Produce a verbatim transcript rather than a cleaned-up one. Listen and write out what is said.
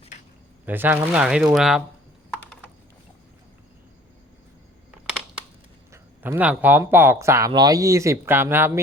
เดี๋ยวชั่งน้ำหนักให้ดูนะครับ น้ำหนักพร้อมปอก สามร้อยยี่สิบ กรัมนะครับ